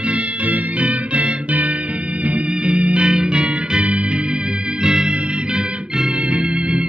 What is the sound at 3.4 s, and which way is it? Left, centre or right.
Music, right.